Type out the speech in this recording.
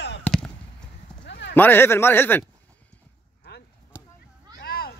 Mari helfen, Mari helfen.